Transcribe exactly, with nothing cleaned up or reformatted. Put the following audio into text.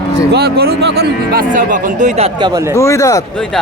গ- গরু বকন, বাচ্চা বকন, দুই দাঁত কে বলে। দুই দাঁত। দুই দাঁত।